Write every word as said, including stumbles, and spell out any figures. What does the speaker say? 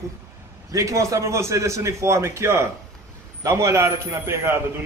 Vim aqui mostrar pra vocês esse uniforme aqui, ó. Dá uma olhada aqui na pegada do